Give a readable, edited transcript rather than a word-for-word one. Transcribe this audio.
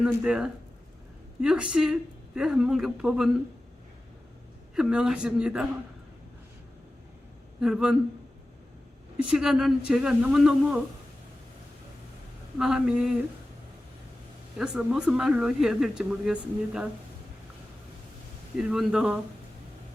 는데 역시 대한민국 법은 현명하십니다. 여러분, 이 시간은 제가 너무너무 마음이 그래서 무슨 말로 해야 될지 모르겠습니다. 1분도.